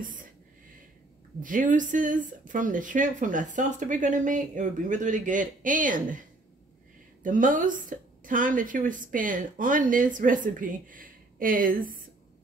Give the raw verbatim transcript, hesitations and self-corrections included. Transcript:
Juices from the shrimp, from the sauce that we're gonna make. It would be really, really good. And the most time that you would spend on this recipe is